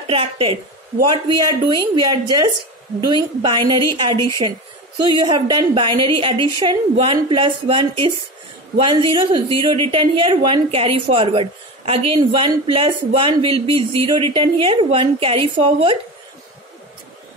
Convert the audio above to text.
Subtracted. What we are doing, we are just doing binary addition. So you have done binary addition. 1 plus 1 is 1 0, so 0 written here, 1 carry forward. Again 1 plus 1 will be 0 written here, 1 carry forward.